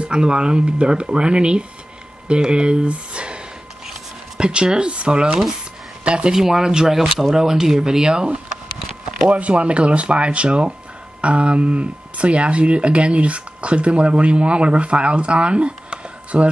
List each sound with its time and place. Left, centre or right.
0.0 s speech: right
4.4 s speech: right
6.3 s speech: centre
9.3 s speech: right